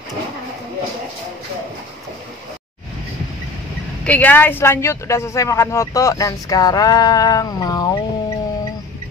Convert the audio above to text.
Oke guys, lanjut. Udah selesai makan soto dan sekarang mau